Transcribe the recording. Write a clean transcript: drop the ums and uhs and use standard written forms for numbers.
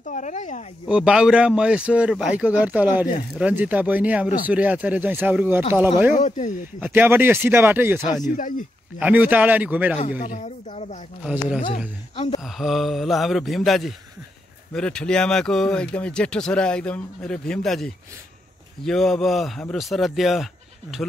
ओ बाउरा महेश्वर भाइको घर तल अनि रञ्जिता बहिनी हाम्रो सूर्य आचार्य जैँ साहबको घर तल भयो। त्यहाँबाट यो सिधा बाटो यो छ अनि हामी उताबाट अनि घुमेर आइयो अहिले। हजुर हजुर हजुर। ल हाम्रो भीम दाजी, मेरो ठुली आमाको एकदमै जेठो छोरा, एकदम मेरो भीम दाजी। यो अब हाम्रो श्रद्धेय ठुलो।